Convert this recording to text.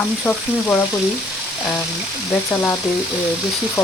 আমি সবসময় বরাবরই বেচালা বেশি।